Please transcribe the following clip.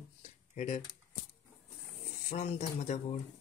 Header from the motherboard.